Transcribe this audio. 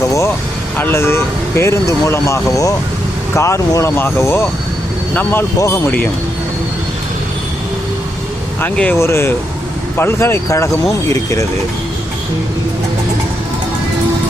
அல்லது பேருந்து மூலமாகவோ கார் மூலமாகவோ நம்மால் போக முடியும். அங்கே ஒரு பல்கலைக்கழகமும் இருக்கிறது.